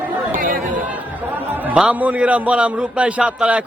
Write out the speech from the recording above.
বামুন গ্রাম বনাম রূপনাই সাততলা।